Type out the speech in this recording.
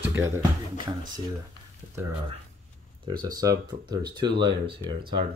Together, you can kind of see that there's two layers here. It's hard.